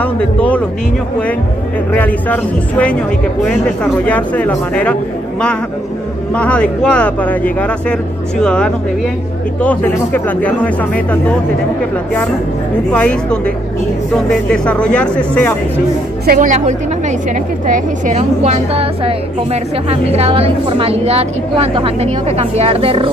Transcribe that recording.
Donde todos los niños pueden realizar sus sueños y que pueden desarrollarse de la manera más adecuada para llegar a ser ciudadanos de bien. Y todos tenemos que plantearnos esa meta, todos tenemos que plantearnos un país donde desarrollarse sea posible. Según las últimas mediciones que ustedes hicieron, ¿cuántos comercios han migrado a la informalidad y cuántos han tenido que cambiar de